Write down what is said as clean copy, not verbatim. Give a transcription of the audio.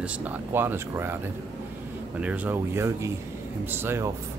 It's not quite as crowded. But there's old Yogi himself.